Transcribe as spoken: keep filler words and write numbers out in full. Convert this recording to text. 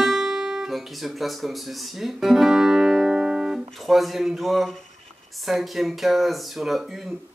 Donc qui se place comme ceci. Troisième doigt, cinquième case sur la une.